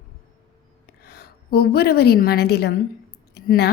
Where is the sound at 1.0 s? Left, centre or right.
Left.